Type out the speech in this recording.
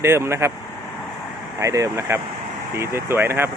เดิมนะครับ ท้ายเดิมนะครับ สีสวยๆนะครับ